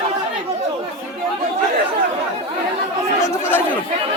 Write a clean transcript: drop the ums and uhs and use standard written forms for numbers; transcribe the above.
শুভেন্দু কোথায় ছিল?